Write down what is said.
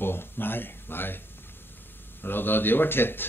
På. Nei. Nei. Da det var tett.